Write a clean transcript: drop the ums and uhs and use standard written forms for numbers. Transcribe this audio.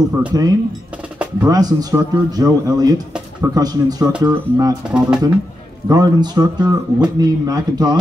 Cooper Kane, brass instructor Joe Elliott, percussion instructor Matt Botherton, guard instructor Whitney McIntosh,